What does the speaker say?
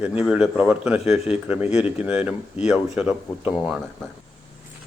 എന്നിവയുടെ പ്രവർത്തനശേഷി ക്രമീകരിക്കുന്നതിനും ഈ ഔഷധം ഉത്തമമാണ്.